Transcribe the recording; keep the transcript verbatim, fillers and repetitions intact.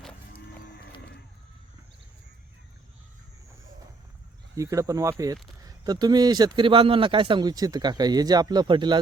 इकडं पण वाफे आहेत. तर तुम्ही शेतकरी बांधवांना काय सांगू इच्छित काका, हे जे आपलं फर्टिलायझर?